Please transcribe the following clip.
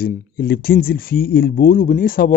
اللي بتنزل في البول وبنقيسها.